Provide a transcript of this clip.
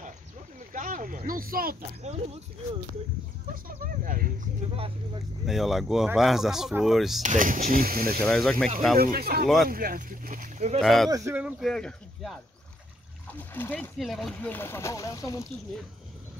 Não solta! Eu não vou conseguir, eu tô... Só vai, velho. Você vai lá, você vai conseguir. Aí, ó, Lagoa Várzea das Flores, Betim, Minas Gerais. Olha como é que tá lotado. Eu não pega. Viado, em vez de você levar o joelho na sua mão, leva sua mão no seu joelho.